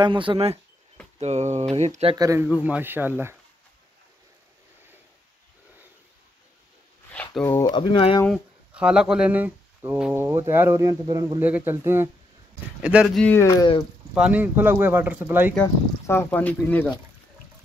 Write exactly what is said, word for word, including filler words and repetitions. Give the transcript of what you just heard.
मौसम है, तो ये चेक करें व्यू माशाअल्लाह। तो अभी मैं आया हूँ खाला को लेने, तो वो तैयार हो रही हैं, तो फिर उनको लेके चलते हैं। इधर जी पानी खुला हुआ है वाटर सप्लाई का, साफ़ पानी पीने का।